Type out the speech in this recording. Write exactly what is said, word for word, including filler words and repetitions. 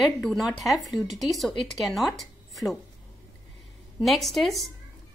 Do not have fluidity, so it cannot flow. Next is